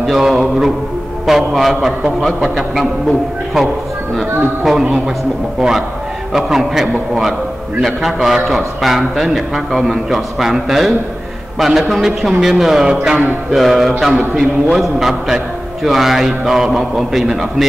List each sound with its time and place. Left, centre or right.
0.0 s mantra: centre
4.2 s a man's voice: centre
7.8 s mantra: centre
12.3 s a man's voice: centre
12.9 s a man's voice: centre
13.6 s mantra: centre